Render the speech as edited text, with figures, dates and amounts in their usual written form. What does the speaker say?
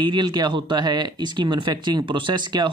Material क्या होता है, इसकी मैन्युफैक्चरिंग प्रोसेस क्या।